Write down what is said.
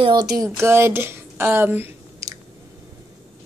It'll do good.